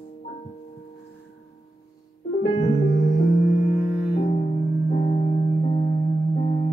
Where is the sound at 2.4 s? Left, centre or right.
Left.